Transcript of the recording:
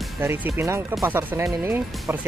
Dari Cipinang ke Pasar Senen ini.